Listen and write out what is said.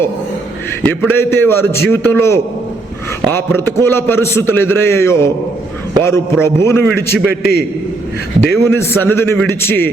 ఎప్పుడైతే వారి జీవితంలో ఆ ప్రతికూల పరిస్థితులు ఎదురయ్యాయో వారు ప్రభువును విడిచిపెట్టి, దేవుని సన్నిధిని విడిచి.